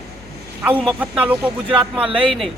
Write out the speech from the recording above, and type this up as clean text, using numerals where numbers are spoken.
આવું મફતના લોકો ગુજરાતમાં લઈ નહીં.